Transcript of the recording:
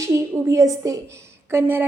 उभी असते. कन्या.